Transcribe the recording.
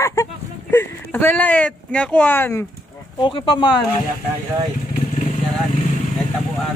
Asa lait nga kuan. Okay pa man. Kaya kay ay. Siyaran, kay tabuan.